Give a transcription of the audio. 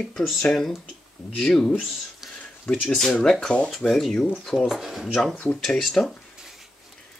Percent juice, which is a record value for junk food taster.